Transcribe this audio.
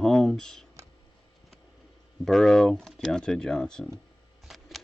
Holmes, Burrow, Diontae Johnson.